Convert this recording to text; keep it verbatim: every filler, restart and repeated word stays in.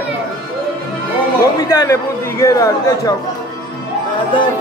მომიტანე პუნტი იგერ არის და ჩავ.